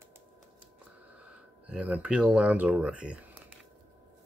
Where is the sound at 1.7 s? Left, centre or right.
Centre.